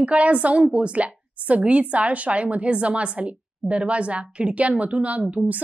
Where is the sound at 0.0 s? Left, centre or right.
Right.